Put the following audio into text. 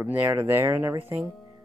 From there to there and everything.